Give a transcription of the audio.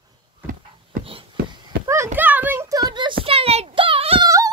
We're going to the salad. Go!